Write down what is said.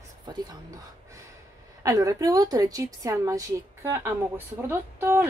Sto faticando. Allora, il primo prodotto è l'Egyptian Magic. Amo questo prodotto.